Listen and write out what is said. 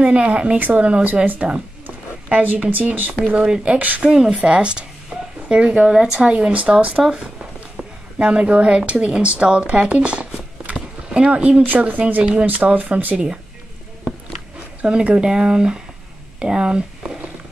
Then it makes a little noise when it's done. As you can see, it just reloaded extremely fast. There we go, that's how you install stuff. Now I'm going to go ahead to the installed package, and I'll even show the things that you installed from Cydia. So I'm going to go down, down.